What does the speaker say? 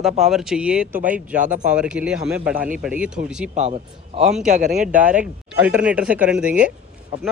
ज़्यादा पावर चाहिए तो भाई ज़्यादा पावर के लिए हमें बढ़ानी पड़ेगी थोड़ी सी पावर। और हम क्या करेंगे, डायरेक्ट अल्टरनेटर से करंट देंगे अपना।